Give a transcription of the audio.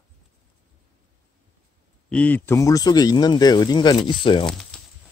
이 덤불 속에 있는데 어딘가는 있어요.